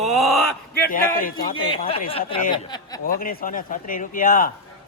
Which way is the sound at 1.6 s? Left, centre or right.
Centre.